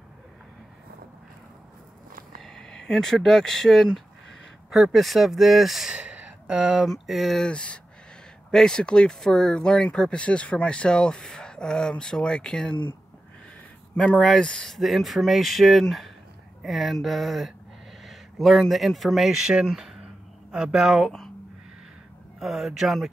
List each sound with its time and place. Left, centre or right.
2.4 s a sound: centre
4.6 s speech: centre
5.9 s a sound: right
6.9 s speech: centre
7.4 s speech: left
13.9 s speech: left
14.7 s speech: centre
22.4 s speech: centre